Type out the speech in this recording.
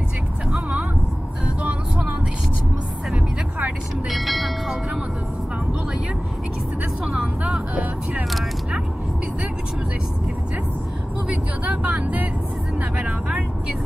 Gelecekti ama Doğan'ın son anda işi çıkması sebebiyle kardeşim de yataktan kaldıramadığımızdan dolayı ikisi de son anda fire verdiler. Biz de üçümüz eşlik edeceğiz. Bu videoda ben de sizinle beraber gezi